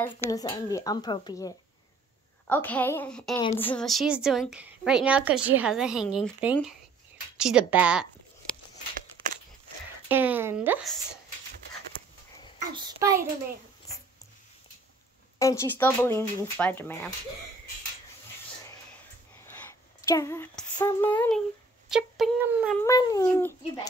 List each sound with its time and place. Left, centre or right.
0.2 s a woman's voice: centre
10.0 s speech: centre
12.5 s speech: centre
15.3 s speech: centre
20.0 s speech: centre
22.8 s speech: centre